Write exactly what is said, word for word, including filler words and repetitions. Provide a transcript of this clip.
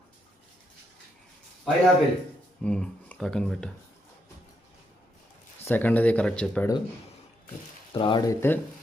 Pineapple. ఉమ్, పక్కన పెట్టు. Second అది కరెక్ట్ చెప్పాడు. థర్డ్ అయితే.